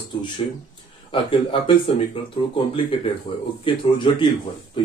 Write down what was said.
વસ્તુ છે. આપેલ સમીકરણ થોડું કોમ્પ્લિકેટેડ હોય, ઓકે, થોડું જટિલ હોય તો.